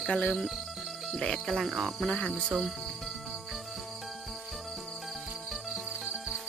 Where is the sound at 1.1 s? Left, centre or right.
Centre.